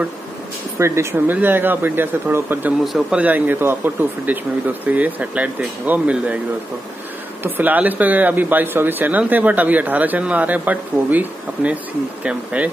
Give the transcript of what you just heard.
Feet dish में मिल जाएगा। आप इंडिया से थोड़ा ऊपर, जम्मू से ऊपर जाएंगे तो आपको 2 फीट डिश में भी दोस्तों ये सैटेलाइट देखने को मिल जाएगी दोस्तों। तो फिलहाल इस पर अभी 22-24 चैनल थे, बट अभी 18 चैनल आ रहे हैं, बट वो भी अपने सी कैंप पे।